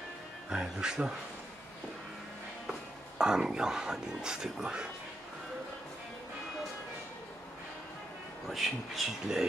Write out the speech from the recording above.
А это что? Ангел, 11-й год. Очень впечатляющий.